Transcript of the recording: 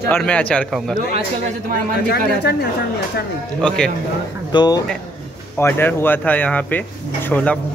और मैं अचार खाऊंगा। आजकल वैसे तुम्हारा मन भी कर रहा है। अचार नहीं, अचार नहीं, अचार नहीं। ओके, तो ऑर्डर हुआ था यहाँ पे छोला।